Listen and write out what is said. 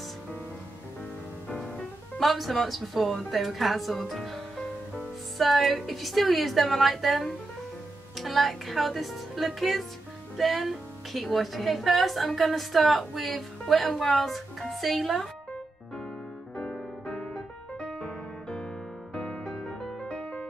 Months and months before they were cancelled. So if you still use them and like them and like how this look is, then keep watching. Okay, first I'm going to start with Wet n Wild's concealer.